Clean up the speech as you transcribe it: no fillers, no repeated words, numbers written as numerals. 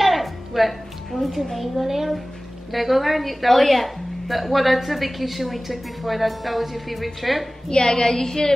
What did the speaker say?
What? Going to Legoland. Legoland? Oh yeah. Well, that's a vacation we took before. That was your favorite trip? Yeah, guys, you should.